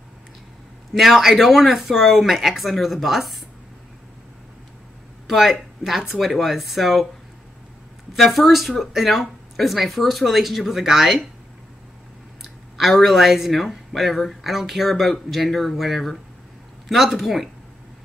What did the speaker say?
Now, I don't want to throw my ex under the bus, but that's what it was. So, the first, you know, it was my first relationship with a guy. I realized, whatever. I don't care about gender, whatever. Not the point.